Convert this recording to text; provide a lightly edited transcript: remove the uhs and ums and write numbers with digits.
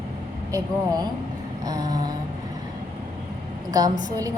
এবং গাম সোয়েলিং।